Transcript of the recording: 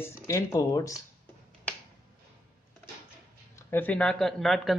Inputs, if we not